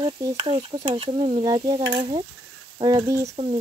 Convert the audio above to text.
Paste था उसको सरसों में मिला दिया जा रहा है और अभी इसको।